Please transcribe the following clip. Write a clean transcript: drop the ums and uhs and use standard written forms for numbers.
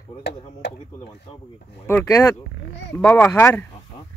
Por eso dejamos un poquito levantado porque como Porque eso va a bajar. Ajá.